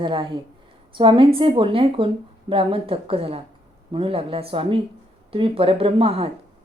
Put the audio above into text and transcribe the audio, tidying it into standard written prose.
झाला आहे. स्वामींचे बोलणे ऐकून ब्राह्मण थक्क झाला. म्हणू लागला, स्वामी, तुम्ही परब्रह्म आहात.